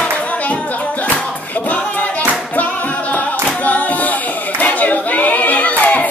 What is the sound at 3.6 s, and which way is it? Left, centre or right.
Singing, left.